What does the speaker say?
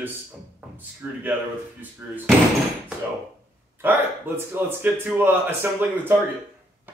Just screw together with a few screws. So, all right, let's get to assembling the target.